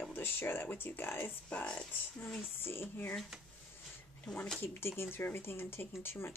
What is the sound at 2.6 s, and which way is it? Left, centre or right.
Speech, left.